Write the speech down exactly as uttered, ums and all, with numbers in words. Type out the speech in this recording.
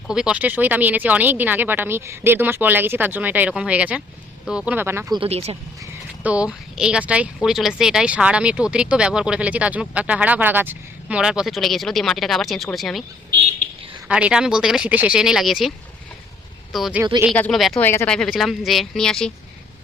খুবই কষ্টের সহিত আমি এনেছি অনেক দিন আগে, বাট আমি দেড় দু মাস পর লাগিয়েছি, তার জন্য এটা এরকম হয়ে গেছে। তো কোনো ব্যাপার না, ফুল তো দিয়েছে। তো এই গাছটাই কুড়ি চলে এসেছে। এটাই সার আমি একটু অতিরিক্ত ব্যবহার করে ফেলেছি, তার জন্য একটা হারা ভাড়া গাছ মরার পথে চলে গিয়েছিলো, দিয়ে মাটিটাকে আবার চেঞ্জ করেছি আমি। আর এটা আমি বলতে গেলে শীতের শেষে এনেই লাগিয়েছি। তো যেহেতু এই গাছগুলো ব্যর্থ হয়ে গেছে, তাই ভেবেছিলাম যে নিয়ে আসি।